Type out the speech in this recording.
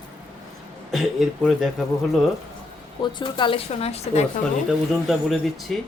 এরপরে দেখাবো হলো প্রচুর কালেকশন আসছে, দেখাবো। এটা ওজনটা বলে দিচ্ছি।